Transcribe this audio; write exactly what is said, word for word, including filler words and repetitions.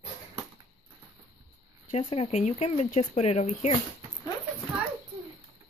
Jessica, can you can just put it over here. It's hard to.